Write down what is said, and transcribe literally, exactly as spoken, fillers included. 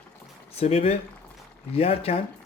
Sebebi yerken.